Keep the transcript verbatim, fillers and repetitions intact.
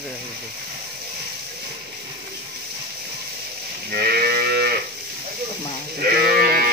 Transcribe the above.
(no speech)